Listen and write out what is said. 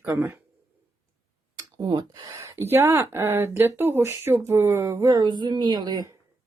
От. Я для того, щоб ви розуміли,